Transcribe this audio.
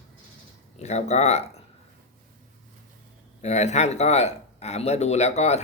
นะครับก็ หลายท่านก็เมื่อดูแล้วก็